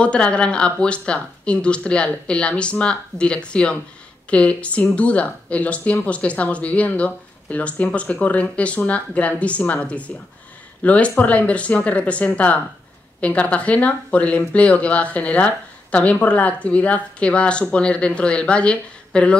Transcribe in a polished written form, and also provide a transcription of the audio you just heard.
Otra gran apuesta industrial en la misma dirección que, sin duda, en los tiempos que estamos viviendo, en los tiempos que corren, es una grandísima noticia. Lo es por la inversión que representa en Cartagena, por el empleo que va a generar, también por la actividad que va a suponer dentro del valle, pero lo